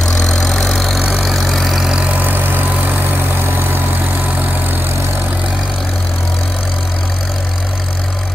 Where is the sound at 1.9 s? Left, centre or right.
Right.